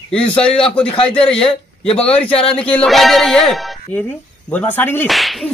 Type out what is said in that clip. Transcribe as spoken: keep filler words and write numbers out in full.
ये शरीर आपको दिखाई दे रही है, ये बगैर चराने के लोग दे रही है। ये रे बोलबा सार इंग्लिश।